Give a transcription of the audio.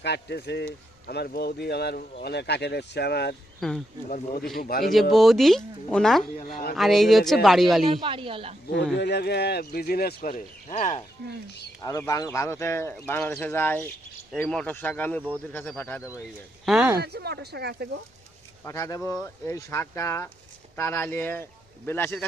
কাটতেছে আমার বৌদি, আমার অনেক কাটে দিচ্ছে আমার। আমার বৌদি খুব ভালো। এই যে বৌদি ওনার, আর এই যে হচ্ছে বাড়িওয়ালি। বৌদি হলে বিজনেস করে, হ্যাঁ, আরো ভারতে বাংলাদেশে যায়। এই মটর শাক আমি বৌদির কাছে পাঠা দেবো, এই যে। হ্যাঁ, মটর শাক আছে গো, পাঠা দেবো। এই শাকটা তারা নিয়ে বিলাসের।